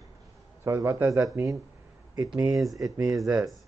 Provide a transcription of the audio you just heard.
So what does that mean? It means this.